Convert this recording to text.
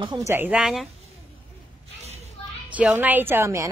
Nó không chảy ra nhá. Chiều nay chờ mẹ.